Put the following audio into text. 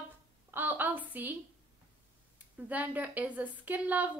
I'll see. Then there is a Skinlove